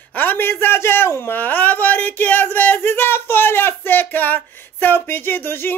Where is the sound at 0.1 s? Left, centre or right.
Left.